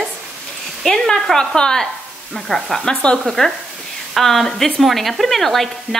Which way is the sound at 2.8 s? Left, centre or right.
Centre.